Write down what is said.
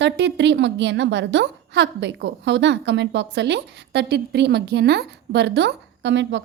33 ಮಗ್ಗಿಯನ್ನು ಬರೆದು ಹಾಕಬೇಕು, ಹೌದಾ? ಕಮೆಂಟ್ ಬಾಕ್ಸಲ್ಲಿ 33 ಮಗ್ಗಿಯನ್ನು ಬರೆದು ಕಮೆಂಟ್ ಬಾಕ್ಸ್.